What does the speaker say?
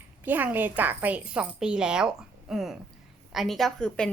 พี่ฮังเลจากไป2 ปีแล้ว อันนี้ก็คือเป็น